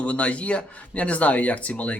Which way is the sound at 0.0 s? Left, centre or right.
Left.